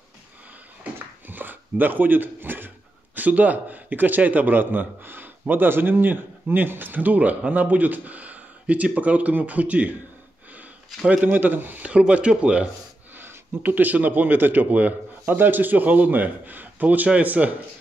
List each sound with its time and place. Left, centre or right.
0.9 s a sound: right
3.2 s a man's voice: right
11.2 s a man's voice: right
13.2 s a man's voice: right